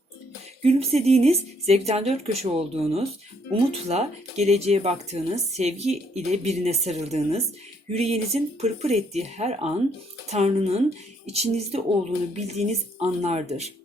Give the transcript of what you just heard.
Gülümsediğiniz, zevkten dört köşe olduğunuz, umutla geleceğe baktığınız, sevgi ile birine sarıldığınız, yüreğinizin pırpır ettiği her an Tanrı'nın içinizde olduğunu bildiğiniz anlardır.